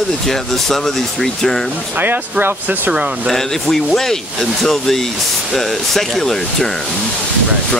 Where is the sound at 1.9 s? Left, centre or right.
Right.